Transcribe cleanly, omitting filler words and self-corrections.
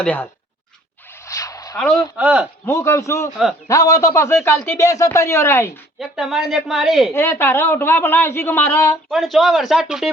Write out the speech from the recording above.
દે હાલ. કાળુ, હું કઉ છું, ના હોય તો પછી કાલથી બે સતરીઓ રાઈ. એક તમારે ને એક મારી. એ તારા ઉઠવા બોલાવે છે કે મારા? પણ ચો વરસાદ તૂટી.